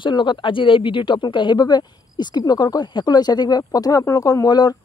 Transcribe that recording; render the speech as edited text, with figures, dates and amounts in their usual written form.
লগত আজিৰ এই ভিডিঅ'টো আপোনালোকে সেইবাবে স্কিপ নকৰাকৈ শেষলৈ চাই থাকিব। প্ৰথমে আপোনালোকৰ মোবাইলৰ।